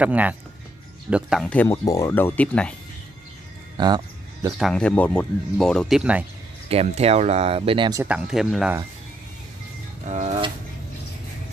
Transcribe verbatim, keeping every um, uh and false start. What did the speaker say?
Trăm ngàn được tặng thêm một bộ đầu tiếp này. Đó, được tặng thêm một một bộ đầu tiếp này, kèm theo là bên em sẽ tặng thêm là uh,